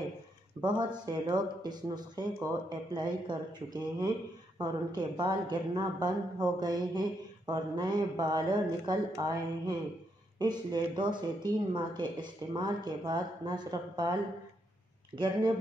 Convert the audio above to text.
बहुत से लोग इस नुस्खे को अप्लाई कर चुके हैं और उनके बाल गिरना बंद हो गए हैं और नए बाल निकल आए हैं। इसलिए 2 से 3 माह के इस्तेमाल के बाद न सिर्फ बाल गिरने।